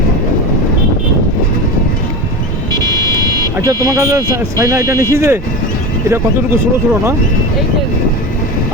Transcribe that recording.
আচ্ছা, তোমার কাছে সাইনা এটা নিছি যে, এটা কতটুকু ছোটো ছোটো না? এই।